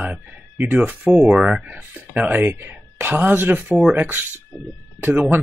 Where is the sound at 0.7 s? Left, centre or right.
Right.